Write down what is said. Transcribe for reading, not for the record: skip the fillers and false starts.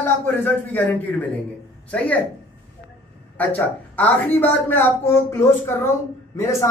आपको रिजल्ट भी गारंटीड मिलेंगे। सही है। अच्छा, आखिरी बात मैं आपको क्लोज कर रहा हूं, मेरे साथ।